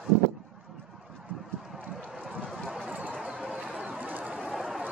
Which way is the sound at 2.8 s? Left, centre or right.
Right.